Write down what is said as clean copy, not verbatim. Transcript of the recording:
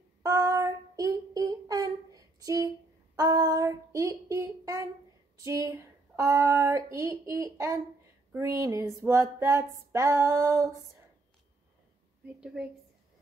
R-E-E-N, G-R-E-E-N, G-R-E-E-N. Green is what that spells. Right, erase.